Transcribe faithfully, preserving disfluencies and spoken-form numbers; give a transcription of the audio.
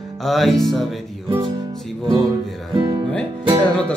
Ay, sabe Dios si volverá, ¿no? Esas notas.